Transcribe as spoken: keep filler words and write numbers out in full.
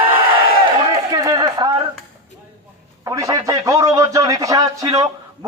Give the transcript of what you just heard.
পুলিশকে যে যে স্যার, পুলিশের যে গৌরবোজ্জ্বল ইতিহাস ছিল।